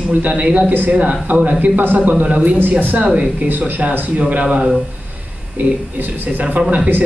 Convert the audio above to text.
Simultaneidad que se da. Ahora, ¿qué pasa cuando la audiencia sabe que eso ya ha sido grabado? Se transforma en una especie